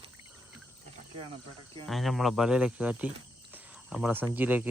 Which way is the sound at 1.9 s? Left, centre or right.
Centre.